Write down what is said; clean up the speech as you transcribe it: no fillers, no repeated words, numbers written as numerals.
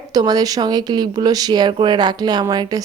তোমাদের সঙ্গে ক্লিপগুলো শেয়ার করে রাখলে আমার একটা